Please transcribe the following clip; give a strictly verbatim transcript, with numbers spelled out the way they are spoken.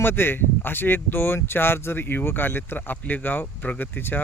मध्ये असे एक दोन चार जर युवक आले तर आपले गाव प्रगतीच्या.